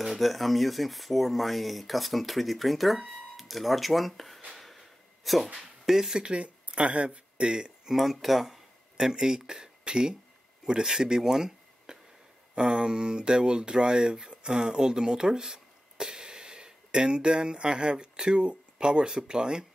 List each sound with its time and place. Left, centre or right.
0.0 s speech: centre
4.6 s a sound: centre
5.6 s speech: centre
6.2 s speech: right
7.9 s speech: centre; by 19.6 s right